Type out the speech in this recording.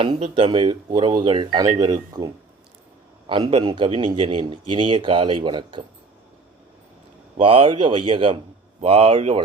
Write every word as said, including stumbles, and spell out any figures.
அன்பு தமிழ் உறவுகள் அனைவருக்கும் அன்பன் கவிநெஞ்சனின் இனிய காலை வணக்கம். வாழ்க வையகம், வாழ்க.